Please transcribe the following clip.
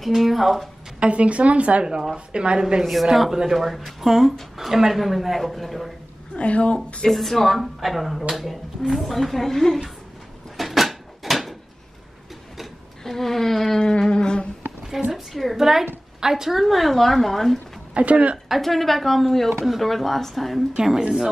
Can you help? I think someone set it off. It might have been me when I opened the door. Huh? It might have been me when I opened the door. I hope so. Is it still on? I don't know how to work it. I don't like it. Guys, I'm scared. But I turned my alarm on. I turned it back on when we opened the door the last time. Camera.